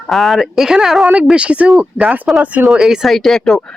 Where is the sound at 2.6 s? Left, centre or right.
Centre.